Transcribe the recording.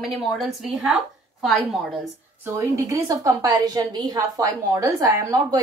Many modals we have? 5 modals. So in degrees of comparison, we have 5 modals. I am not going